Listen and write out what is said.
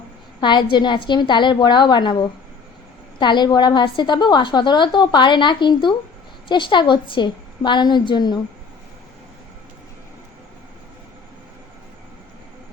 ভাইয়ের জন্য আজকে আমি তালের বড়াও বানাবো। তালের বড়া ভাজছে, তবে সচরাচর পারে না, কিন্তু চেষ্টা করছে বানানোর জন্য।